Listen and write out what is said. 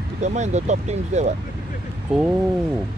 Kita main the top teams there, what? Oh.